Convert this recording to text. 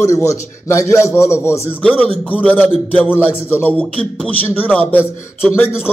Dey watch. Nigeria is for all of us. It's going to be good whether the devil likes it or not. We'll keep pushing, doing our best to make this.